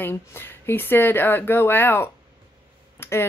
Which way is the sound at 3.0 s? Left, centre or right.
Left.